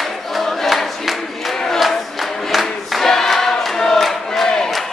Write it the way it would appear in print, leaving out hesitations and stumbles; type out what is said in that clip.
That you hear us when we shout your praise.